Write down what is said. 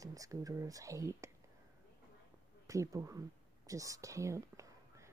And scooters hate people who just can't.